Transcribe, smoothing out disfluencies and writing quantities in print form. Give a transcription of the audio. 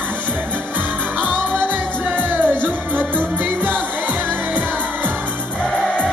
Alle mensen zongen toen die dag. Ja, ja.